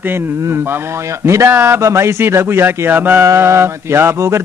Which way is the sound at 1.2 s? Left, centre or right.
Right.